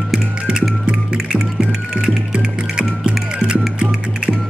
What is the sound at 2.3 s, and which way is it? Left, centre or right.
Music, right.